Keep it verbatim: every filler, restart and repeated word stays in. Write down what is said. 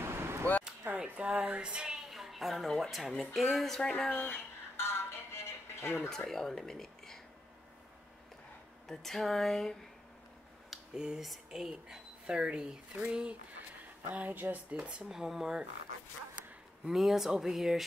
Well, all right, guys. I don't know what time it is right now. I'm gonna tell y'all in a minute. The time is eight thirty-three. I just did some homework. Nia's over here.